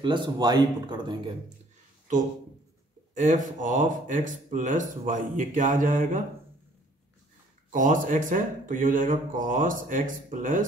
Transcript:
Plus Y put कर देंगे, तो f of x plus y ये क्या आ जाएगा, कॉस एक्स है तो ये हो जाएगा cos x plus.